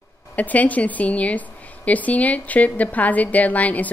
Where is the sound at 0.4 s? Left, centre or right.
Left.